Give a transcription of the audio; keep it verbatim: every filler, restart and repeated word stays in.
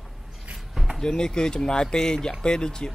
យន្តនេះគឺចំណាយពេលរយៈពេលដូចជា។